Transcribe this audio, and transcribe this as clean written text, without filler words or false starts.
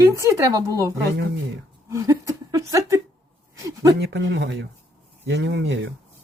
Кінці треба було просто. Я Не умею. Все ти. Я не понимаю. Я не умею.